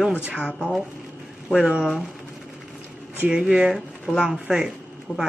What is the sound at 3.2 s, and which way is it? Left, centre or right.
Speech, centre.